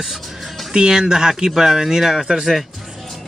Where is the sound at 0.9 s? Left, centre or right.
Right.